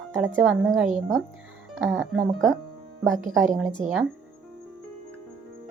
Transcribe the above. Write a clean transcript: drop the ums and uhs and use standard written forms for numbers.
തിളച്ച് വന്നു കഴിയുമ്പം നമുക്ക് ബാക്കി കാര്യങ്ങൾ ചെയ്യാം.